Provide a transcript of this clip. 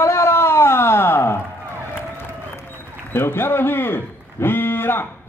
Galera! Eu quero ouvir. Vira!